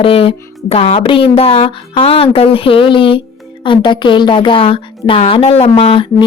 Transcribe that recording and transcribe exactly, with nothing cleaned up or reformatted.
ಗಾಬರಿಯಿಂದ, "ಹಾ ಅಂಕಲ್, ಹೇಳಿ" ಅಂತ ಕೇಳಿದಾಗ, "ನಾನಲ್ಲಮ್ಮ.